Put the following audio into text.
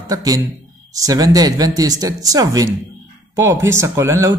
Takin Seventh Day Adventist te chauhin Pope hi sakawlh an lo.